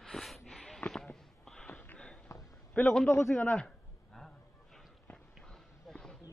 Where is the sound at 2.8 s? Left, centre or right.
Left.